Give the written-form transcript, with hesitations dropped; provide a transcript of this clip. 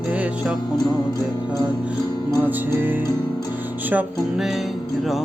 স্বপ্ন দেখার মাঝে স্বপ্নে।